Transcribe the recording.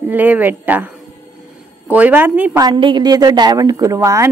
ले बेटा, कोई बात नहीं, पांडे के लिए तो डायमंड कुर्बान।